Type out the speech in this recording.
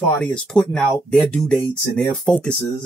Party is putting out their due dates and their focuses.